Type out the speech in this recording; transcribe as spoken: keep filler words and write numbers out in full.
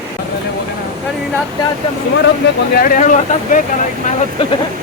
ಸುಮಾರು ಹೊತ್ತು ಬೇಕು, ಒಂದು ಎರಡು ಎರಡು ತಾಸು ಬೇಕಲ್ಲ ಈಗ ಮೇಲೆ.